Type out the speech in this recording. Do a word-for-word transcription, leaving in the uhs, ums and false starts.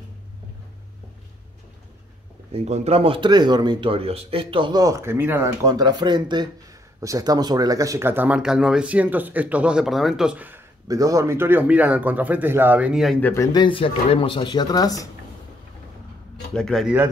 Encontramos tres dormitorios. Estos dos que miran al contrafrente, o sea, estamos sobre la calle Catamarca al novecientos. Estos dos departamentos, dos dormitorios miran al contrafrente, es la avenida Independencia que vemos allí atrás. La claridad.